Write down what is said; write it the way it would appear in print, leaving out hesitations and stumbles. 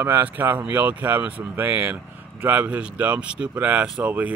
Dumbass cow from Yellow Cab and some van driving his dumb, stupid ass over here.